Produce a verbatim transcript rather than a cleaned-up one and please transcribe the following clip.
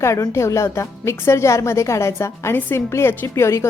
काढून ठेवला होता. मिक्सर जारमध्ये काढायचा आणि सिम्पली याची प्युरी.